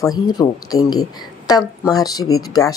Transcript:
वहीं रोक देंगे। तब महर्षि वेदव्यास।